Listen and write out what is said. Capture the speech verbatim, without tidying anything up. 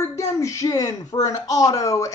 Redemption for an auto.